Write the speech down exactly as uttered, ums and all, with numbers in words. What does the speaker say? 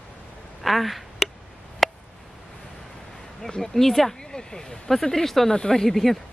А. Ну, нельзя. Посмотри, что она творит, Ген.